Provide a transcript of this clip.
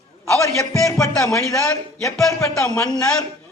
அவர் எப்பேற்பட்ட மனிதர், எப்பேற்பட்ட மன்னர்.